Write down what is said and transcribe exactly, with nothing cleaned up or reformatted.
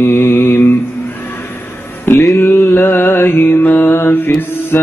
لله ما في السماوات.